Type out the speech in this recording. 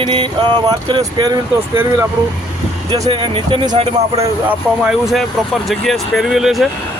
વાત કરીએ spare wheel, તો સ્પેર વ્હીલ આપણું જે છે એ નીચેની સાઈડમાં આપણે આપવામાં આવ્યું છે. પ્રોપર જગ્યાએ સ્પેર વ્હીલ છે.